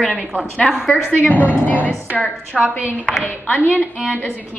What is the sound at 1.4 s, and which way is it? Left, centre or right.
Speech, right.